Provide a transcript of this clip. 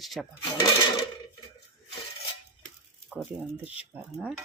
பார்க்கலாம். கொதி வந்துடுச்சு பாருங்கள்.